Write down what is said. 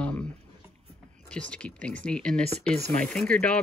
Just to keep things neat. And this is my finger dog.